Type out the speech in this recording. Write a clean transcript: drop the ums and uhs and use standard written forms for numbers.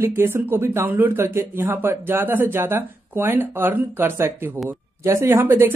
Application को भी download करके यहाँ पर ज्यादा से ज्यादा कॉइन अर्न कर सकते हो। जैसे यहाँ पे देख।